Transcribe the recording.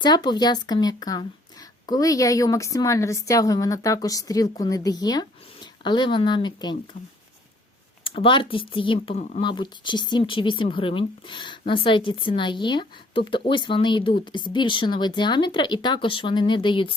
Ця пов'язка м'яка. Коли я її максимально розтягую, вона також стрілку не дає, але вона м'якенька. Вартість її, мабуть, чи 7, чи 8 гривень. На сайті ціна є. Тобто ось вони йдуть збільшеного діаметра, і також вони не дають.